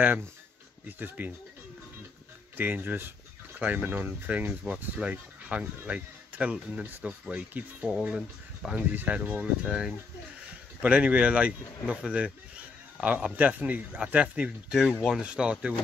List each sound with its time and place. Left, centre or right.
0.8 s speech: right
2.5 s speech: right
8.9 s speech: right
9.4 s speech: centre